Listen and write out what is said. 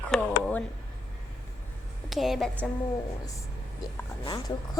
คน โอเค แบตจะหมดเดี๋ยวนะทุกค